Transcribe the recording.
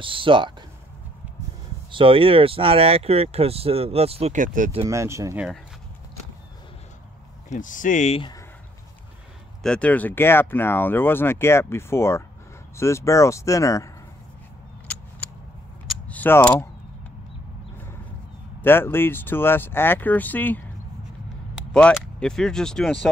Suck. So either it's not accurate, because let's look at the dimension here. You can see that there's a gap now. There wasn't a gap before. So this barrel's thinner. So that leads to less accuracy. But if you're just doing